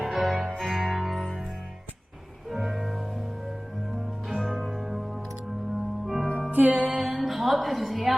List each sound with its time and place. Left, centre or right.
0.0 s music: centre
2.5 s music: centre
4.4 s music: centre
6.5 s music: right
6.9 s music: centre